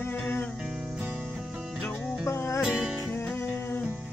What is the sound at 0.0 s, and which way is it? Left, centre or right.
Music, left.